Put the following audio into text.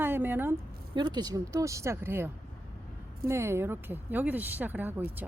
하면은 이렇게 지금 또 시작을 해요. 네, 이렇게 여기도 시작을 하고 있죠.